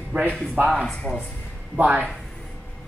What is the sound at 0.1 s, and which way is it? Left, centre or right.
Speech, right.